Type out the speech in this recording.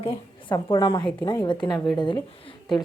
ಸಂಪೂರ್ಣ ಮಾಹಿತಿನ ಇವತ್ತಿನ ವಿಡಿಯೋದಲ್ಲಿ.